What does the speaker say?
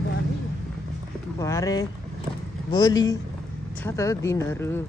भरे भोलि छ त दिनहरू।